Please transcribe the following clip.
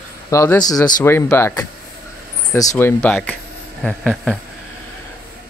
Now this is a swing back. The swing back.